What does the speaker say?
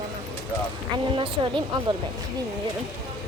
Anneme söyleyeyim, alır belki, bilmiyorum.